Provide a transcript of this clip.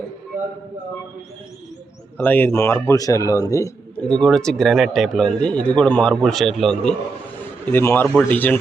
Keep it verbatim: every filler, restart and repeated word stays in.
అలాగే ఇది మార్బుల్ షేడ్లో ఉంది. ఇది కూడా వచ్చి గ్రానైట్ టైప్లో ఉంది. ఇది కూడా మార్బుల్ షేడ్లో ఉంది. ఇది మార్బుల్ డిజైన్.